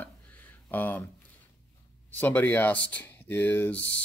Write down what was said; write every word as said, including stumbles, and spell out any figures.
Um, somebody asked, is